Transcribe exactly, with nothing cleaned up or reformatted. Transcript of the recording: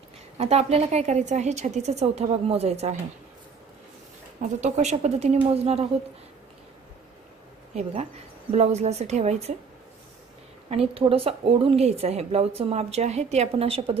आता आपल्याला काय करायचं आहे, छातीचा चौथा भाग मोजायचा आहे. आता तो कशा पद्धतीने मोजणार आहोत, हे बघा, ब्लाऊजला असं ठेवायचं आणि थोडंसं ओढून घ्यायचं आहे. ब्लाऊजचं माप जे आहे ते आपण अशा पद्धतीने.